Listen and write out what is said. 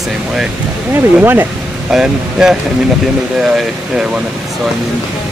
Same way. Yeah, but you won it. And yeah, I mean, at the end of the day, I won it. So I mean,